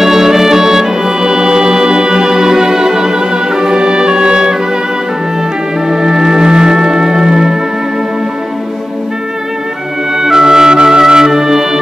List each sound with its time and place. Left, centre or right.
0.0 s music: centre
5.9 s music: right
10.1 s music: centre